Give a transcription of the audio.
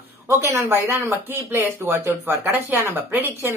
Okay நண்பா, இதான் நம்ம key players to watch out for. கடைசியா நம்ம ப்ரெடிக்ஷன்.